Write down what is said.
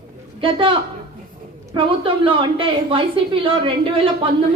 గత ప్రభుత్వంలో అంటే వైసీపీలో 2019.